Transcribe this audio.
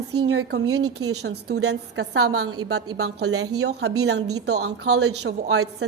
Senior Communication students kasama ang iba't ibang kolehiyo, kabilang dito ang College of Arts.